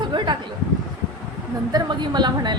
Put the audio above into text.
सगळं टाकलं. नंतर मग ही मला म्हणायला.